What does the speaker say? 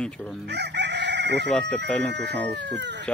چھوڑنی۔ اس واسطے پہلے تساں اس کوں۔